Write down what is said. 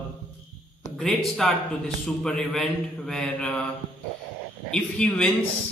A great start to this super event where if he wins,